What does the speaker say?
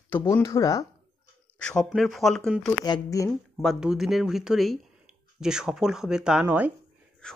তো বন্ধুরা, স্বপ্নের ফল কিন্তু একদিন বা দুদিনের ভিতরেই যে সফল হবে তা নয়।